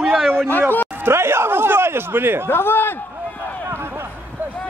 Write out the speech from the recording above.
Я его не... Втроем уходишь, блин! Давай!